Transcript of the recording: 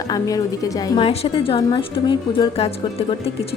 আমি আর ওদিকে যাই। মায়ের সাথে জন্মাষ্টমীর পুজোর কাজ করতে করতে কিছু।